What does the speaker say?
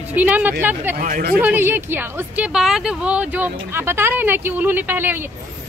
बिना मतलब उन्होंने ये किया। उसके बाद वो जो आप बता रहे हैं ना कि उन्होंने पहले।